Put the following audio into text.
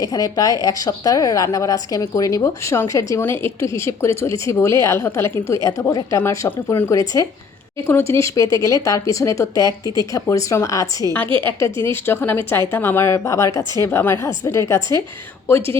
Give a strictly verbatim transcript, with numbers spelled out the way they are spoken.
এখানে প্রায় এক সপ্তাহ রান্নাবাড়া আজকে আমি করে নিব। সংসার জীবনে একটু হিসেব করে চলেছি বলে আল্লাহ তাআলা কিন্তু এত বড় একটা আমার স্বপ্ন পূরণ করেছে। যে কোনো জিনিস পেতে গেলে তার পিছনে তো ত্যাগ, তিতিক্ষা, পরিশ্রম আছে। আগে একটা জিনিস যখন আমি চাইতাম আমার বাবার কাছে বা আমার হাজব্যান্ডের কাছে, ওই জিনিস।